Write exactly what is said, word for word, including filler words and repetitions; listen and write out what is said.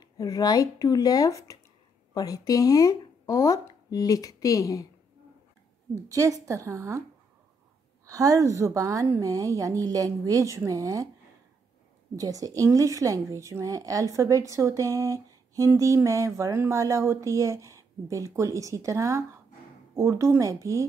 Right to left पढ़ते हैं और लिखते हैं। जिस तरह हर ज़ुबान में यानी लैंग्वेज में, जैसे इंग्लिश लैंग्वेज में अल्फ़ाबेट्स होते हैं, हिंदी में वर्णमाला होती है, बिल्कुल इसी तरह उर्दू में भी।